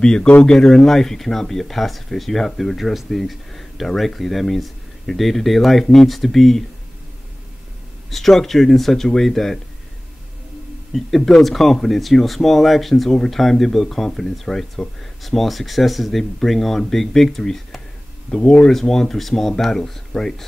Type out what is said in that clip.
Be a go-getter in life. You cannot be a pacifist. You have to address things directly. That means your day-to-day life needs to be structured in such a way that it builds confidence. You know, small actions over time, they build confidence, right? So small successes, they bring on big victories. The war is won through small battles, right?